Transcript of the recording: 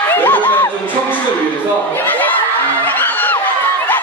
여러분의 좀 청춘을 위해서.